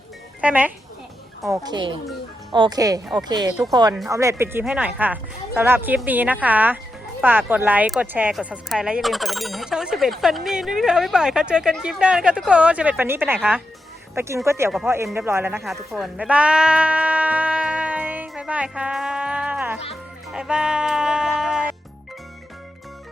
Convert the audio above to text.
ใช่ไหม โอเค โอเค โอเค ทุกคนออมเล็ตปิดคลิปให้หน่อยค่ะสำหรับคลิปนี้นะคะ ฝากกดไลค์ กดแชร์ กด subscribe และอย่าลืมกดกระดิ่งให้ช่องเชเบตฟันนี่ด้วยนะคะบ๊ายบายค่ะ เจอกันคลิปหน้านะคะทุกคนเชเบตฟันนี่ไปไหนคะ ไปกินก๋วยเตี๋ยวกับพ่อเอ็มเรียบร้อยแล้วนะคะทุกคน บ๊ายบาย บ๊ายบายค่ะ บ๊ายบาย